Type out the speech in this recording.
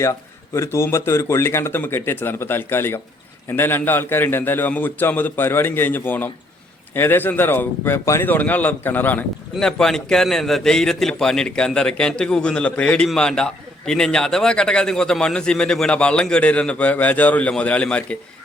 ഒരു തൂമ്പത്ത് ഒരു കൊള്ളിക്കണ്ടത്ത് നമുക്ക് കെട്ടി വെച്ചതാണ് ഇപ്പോൾ താൽക്കാലികം. എന്തായാലും രണ്ടാൾക്കാരുണ്ട്. എന്തായാലും നമുക്ക് ഉച്ചയാകുമ്പോൾ പരിപാടിയും കഴിഞ്ഞ് പോകണം. ഏകദേശം എന്താ പറയുക, പണി തുടങ്ങാനുള്ള കിണറാണ്. പിന്നെ പണിക്കാരനെ എന്താ ധൈര്യത്തിൽ പണിയെടുക്കുക, എന്താ പറയുക, കിണറ്റ് കൂക്കുന്നുള്ള പേടിയും വേണ്ട. പിന്നെ ഇനി അഥവാ കട്ടക്കാലത്തും കുറച്ച് മണ്ണും സിമെന്റും വീണാൽ വെള്ളം കേട് വരുന്ന ബേജാറുമില്ല മുതലാളിമാർക്ക്.